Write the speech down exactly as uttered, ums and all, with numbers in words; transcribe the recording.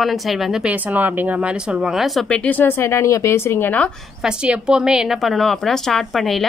Side வந்து பேசணும் அப்படிங்கிற மாதிரி சொல்லுவாங்க. ஸோ பெட்டிஷனர் சைடாக நீங்கள் பேசுகிறீங்கன்னா ஃபஸ்ட்டு எப்போவுமே என்ன பண்ணணும் அப்படின்னா ஸ்டார்ட் பண்ணையில்.